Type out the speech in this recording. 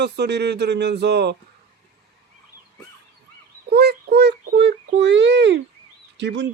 소리를 들으면서 꾸익꾸익꾸익꾸익 기분.